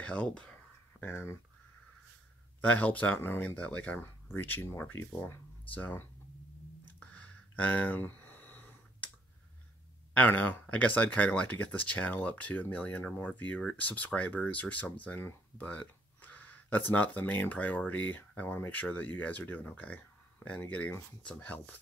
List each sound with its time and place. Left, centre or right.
0.0 s speech: centre
1.0 s speech: left
2.6 s speech: left
3.9 s speech: left
7.0 s a sound: left
10.1 s speech: left